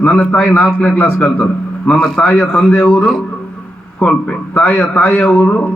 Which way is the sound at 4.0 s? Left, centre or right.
Left.